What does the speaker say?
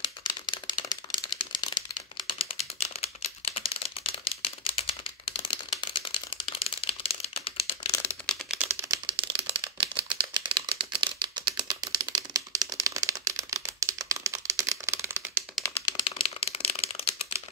(no speech)